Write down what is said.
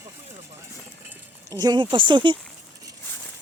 Йому пасує.